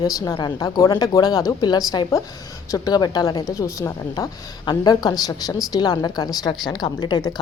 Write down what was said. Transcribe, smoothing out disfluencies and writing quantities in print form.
చేస్తున్నారంట. గోడ అంటే గోడ కాదు, పిల్లర్స్ టైప్ చుట్టుగా పెట్టాలని అయితే చూస్తున్నారంట. Under construction, still under construction, complete అయితే.